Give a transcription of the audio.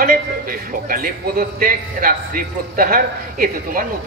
মানে সকালে পদত্যাগ, রাত্রি প্রত্যাহার, এ তো তোমার নতুন।